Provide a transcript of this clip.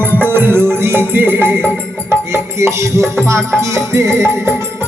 লড়িবে একে পাকিবে।